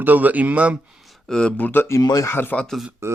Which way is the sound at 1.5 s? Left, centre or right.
Left.